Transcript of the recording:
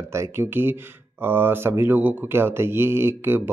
करता है, क्योंकि सभी लोगों को क्या होता है, ये एक।